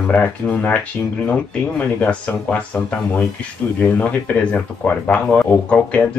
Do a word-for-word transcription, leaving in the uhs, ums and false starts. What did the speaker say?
Lembrar que Lunar Timbre não tem uma ligação com a Santa Monica Studio, ele não representa o Cory Barlog ou qualquer.